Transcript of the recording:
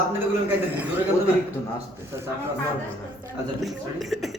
আপনি তো বললেন কাইন্দা দিন, জোরে কান্দো না। অতিরিক্ত না, আস্তে। আচ্ছা, আচ্ছা, ঠিক আছে, রেডি?